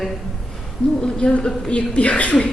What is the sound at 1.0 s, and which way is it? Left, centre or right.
A woman's voice, left.